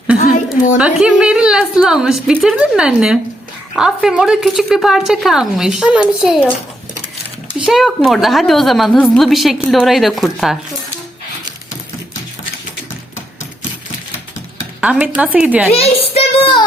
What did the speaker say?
Ay, Bakayım Beril nasıl olmuş. Bitirdin mi anne? Aferin, orada küçük bir parça kalmış. Ama bir şey yok. Bir şey yok mu orada? Hadi o zaman hızlı bir şekilde orayı da kurtar. Ahmet nasıl gidiyor anne? İşte bu.